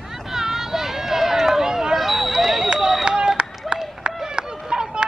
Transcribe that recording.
There you go, Mark. There you go, Mark.